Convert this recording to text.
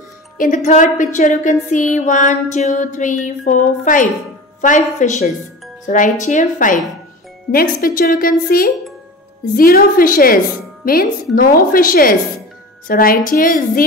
In the third picture you can see 1, 2, 3, 4, 5. 5 fishes. So write here 5. Next picture you can see 0 fishes, means no fishes. So write here 0.